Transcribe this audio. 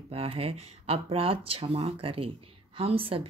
है, अपराध क्षमा करें। हम सभी।